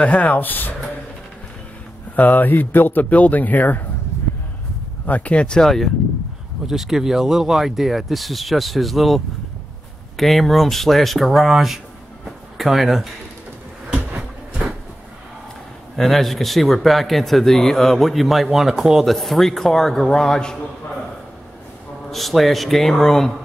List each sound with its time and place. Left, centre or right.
0.0 s a man's voice: left
2.1 s a man's voice: left
5.0 s speech: left
5.6 s speech: centre
6.7 s speech: centre
12.3 s a sound: centre
13.9 s a sound: centre
16.0 s speech: centre
22.1 s speech: centre